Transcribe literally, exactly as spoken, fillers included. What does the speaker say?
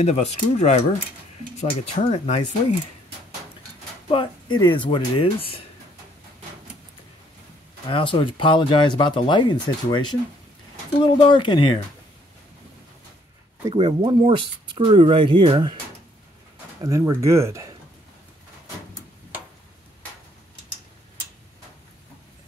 Of a screwdriver so I could turn it nicely, but it is what it is. I also apologize about the lighting situation. It's a little dark in here. I think we have one more screw right here, and then we're good.